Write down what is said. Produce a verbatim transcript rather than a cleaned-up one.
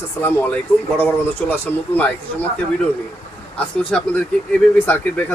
আসসালামু আলাইকুম। বরাবর মতো চলে আসলাম নতুন আরেকটি চমৎকার ভিডিও নিয়ে। আজকে হচ্ছে আপনাদেরকে ABB circuit breaker.